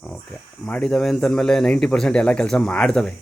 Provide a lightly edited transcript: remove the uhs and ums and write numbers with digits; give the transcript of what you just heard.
Okay, ಮಾಡಿದ್ದಾವೆ ಅಂತಂದಮೇಲೆ 90% ಎಲ್ಲ ಕೆಲಸ ಮಾಡ್ತವೆ.